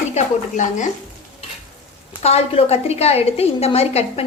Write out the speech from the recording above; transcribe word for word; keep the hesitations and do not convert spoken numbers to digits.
கத்திரிக்காய் போட்டுக்கலாங்க. கால் கிலோ கத்திரிக்காய் எடுத்து இந்த மாதிரி கட் பண்ணி.